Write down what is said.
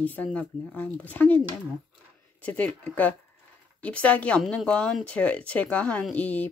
있었나 보네요. 아, 뭐 상했네 뭐. 쟤들 그러니까 잎사귀 없는 건 제가 한 이.